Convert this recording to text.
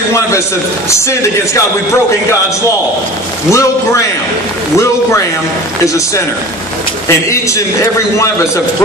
One of us have sinned against God. We've broken God's law. Will Graham is a sinner. And each and every one of us have